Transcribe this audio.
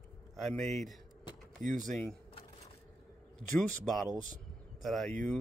I made using juice bottles that I use.